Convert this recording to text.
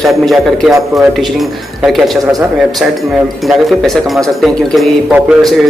में जाकर के आप टीचरिंग करके अच्छा खासा वेबसाइट में जाकर के पैसा कमा सकते हैं, क्योंकि अभी पॉपुलर।